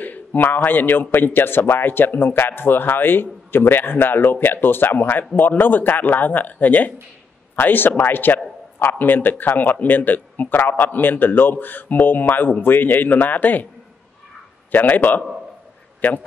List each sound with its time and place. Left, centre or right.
0.0 s a man's voice: left
14.7 s speech: left
16.0 s speech: centre